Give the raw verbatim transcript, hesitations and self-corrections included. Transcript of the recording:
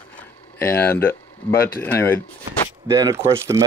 And but anyway, then of course the